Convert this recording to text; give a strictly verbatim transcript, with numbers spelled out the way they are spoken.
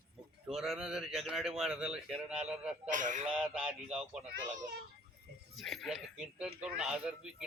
मग चोरानं जर जगनाडे महाराजाला शरण आला, रस्ता धरला, तर आधी गाव कोणाचं लागत? याचं कीर्तन करून आदर बी.